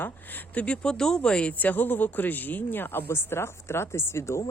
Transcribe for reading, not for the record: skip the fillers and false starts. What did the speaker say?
Тобі подобається головокружіння або страх втрати свідомості?